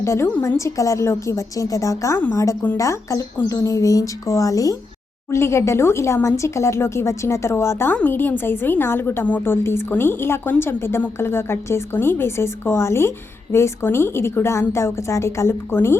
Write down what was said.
గడ్డలు మంచి కలర్లోకి వచ్చేంత దాకా మాడకుండా కలుపుకుంటూనే వేయించుకోవాలి. ఉల్లిగడ్డలు ఇలా మంచి కలర్లోకి వచ్చిన తర్వాత మీడియం సైజు 4 టమోటోలు తీసుకొని ఇలా కొంచెం పెద్ద ముక్కలుగా కట్ చేసుకొని వేసేసుకోవాలి. వేసుకొని ఇది కూడా అంతా ఒకసారి కలుపుకొని.